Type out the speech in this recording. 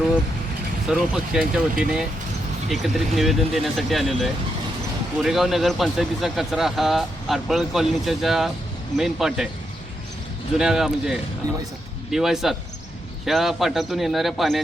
सर्व पक्षांच्या वतीने एकत्रित निवेदन देण्यासाठी आलेलो आहे. कोरेगाव नगरपंचायतीचा कचरा हा आरफळ कॉलनीच्या ज्या मेन पाट आहे, जुन्या म्हणजे DY 7, ह्या पाटातून येणाऱ्या पाण्या.